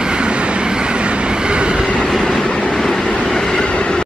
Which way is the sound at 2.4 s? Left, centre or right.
Left.